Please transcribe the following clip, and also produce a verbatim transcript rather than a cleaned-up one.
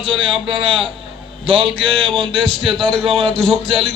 আপনারা দলকে এবং দেশকে তারেক রহমান এত শক্তিশালী।